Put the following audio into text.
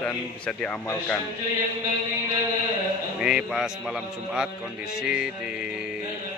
Dan bisa diamalkan. Ini pas malam Jumat kondisi di